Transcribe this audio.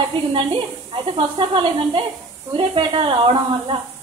హ్యాపీగా ఉందండి. అయితే first of all ఏంటంటే సూర్యాపేట రావడం వల్ల.